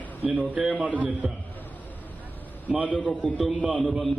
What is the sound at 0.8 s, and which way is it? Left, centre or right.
Speech, right.